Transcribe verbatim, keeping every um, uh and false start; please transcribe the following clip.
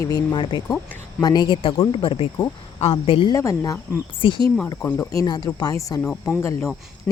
ನೀವೇನು ಮಾಡಬೇಕು, ಮನೆಗೆ ತಗೊಂಡು ಬರಬೇಕು. ಆ ಬೆಲ್ಲವನ್ನು ಸಿಹಿ ಮಾಡಿಕೊಂಡು ಏನಾದರೂ ಪಾಯಸನೋ ಪೊಂಗಲ್ಲೋ.